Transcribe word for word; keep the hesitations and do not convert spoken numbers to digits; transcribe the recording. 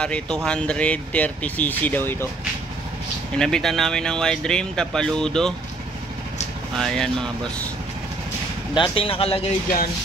two hundred thirty c c daw ito. Inabitan namin ng wide rim, tapaludo. Ayan mga boss. Dating nakalagay dyan.